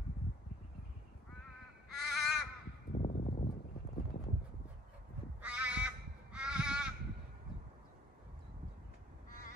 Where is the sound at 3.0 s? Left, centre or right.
Left.